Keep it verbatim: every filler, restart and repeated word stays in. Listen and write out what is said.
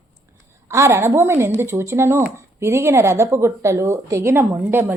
ఆ రణభూమి నెందు చూచినను విరిగిన రథపు గుట్టలు, తెగిన మొండెములు.